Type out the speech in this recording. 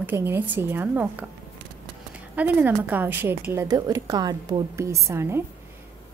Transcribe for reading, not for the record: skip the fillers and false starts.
നമുക്കെങ്ങനെ ചെയ്യാൻ നോക്കാം. അതിന് നമുക്ക് ആവശ്യമായിട്ടുള്ളത് ഒരു കാർഡ്ബോർഡ് പീസാണ്.